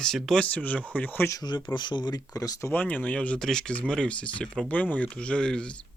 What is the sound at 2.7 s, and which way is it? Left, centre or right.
Speech, left.